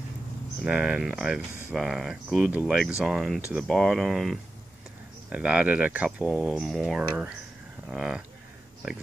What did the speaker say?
And then I've glued the legs on to the bottom. I've added a couple more like